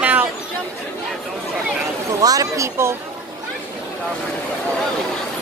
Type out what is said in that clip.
Out. There's a lot of people.